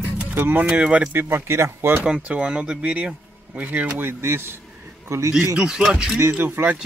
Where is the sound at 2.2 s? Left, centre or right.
Centre.